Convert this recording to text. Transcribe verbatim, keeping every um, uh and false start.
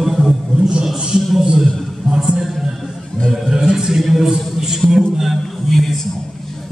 Rusza trzy wozy pancerne radzieckie miały rozbić kolumnę niemiecką.